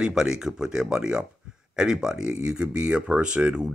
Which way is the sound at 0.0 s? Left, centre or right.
Centre.